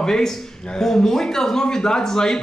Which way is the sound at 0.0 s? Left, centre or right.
Centre.